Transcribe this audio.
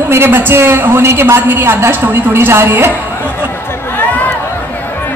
मेरे बच्चे होने के बाद मेरी याददाश्त थोड़ी थोड़ी जा रही है।